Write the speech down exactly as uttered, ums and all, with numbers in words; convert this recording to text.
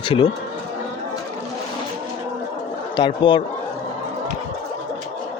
ছিল। তারপর।